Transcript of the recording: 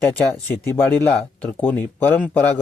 त्याच्या शेतीबाडीला तर कोणी परंपरागत.